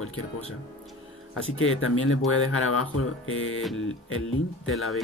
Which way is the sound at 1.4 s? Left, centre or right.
Left.